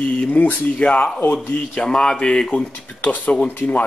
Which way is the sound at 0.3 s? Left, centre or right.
Left.